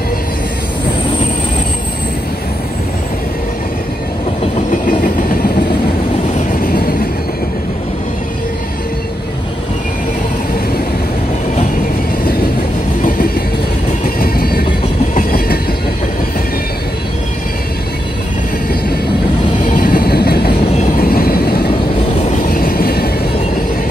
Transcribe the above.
(no speech)